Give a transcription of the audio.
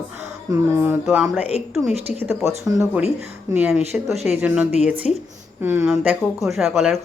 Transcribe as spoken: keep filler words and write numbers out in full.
তো আমরা একটু মিষ্টি খেতে পছন্দ করি নিরামিষে, তো সেই জন্য দিয়েছি। দেখো খোসা কলার।